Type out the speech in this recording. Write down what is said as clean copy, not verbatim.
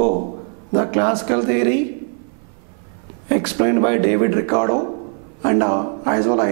The classical theory explained by David Ricardo and as well.